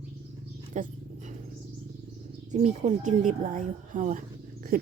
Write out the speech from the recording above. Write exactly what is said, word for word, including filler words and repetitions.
ก็ จะมีคนกินดิบหลายอยู่เฮาอะคือ